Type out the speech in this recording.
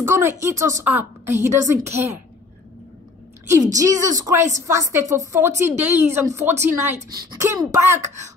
Gonna eat us up and he doesn't care. If Jesus Christ fasted for 40 days and 40 nights, came back.